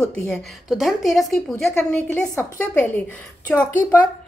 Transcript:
होती है। तो धनतेरस की पूजा करने के लिए सबसे पहले चौकी पर